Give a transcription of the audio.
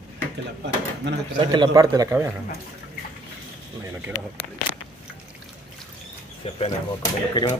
Saque la parte, a menos que Saque la parte de la cabeza. No, yo no quiero. Si apenas como yo quería una.